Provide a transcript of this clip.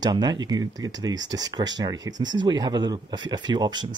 Done that, you can get to these discretionary hits, and this is where you have a few options.